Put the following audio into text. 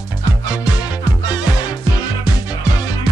Come, come here, come, come.